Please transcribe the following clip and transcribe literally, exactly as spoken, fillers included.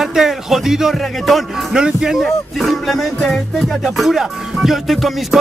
El jodido reggaetón, no lo entiendes, si simplemente este ya te apura. Yo estoy con mis